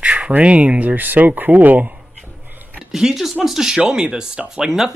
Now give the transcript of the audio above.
Trains are so cool. He just wants to show me this stuff. Like nothing.